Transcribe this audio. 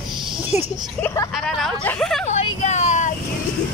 Ara raw dyan. Oh my God.